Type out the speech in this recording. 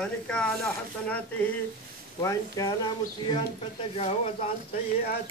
على حسناته، وإن كان مسيئا فتجاوز عن سيئاته.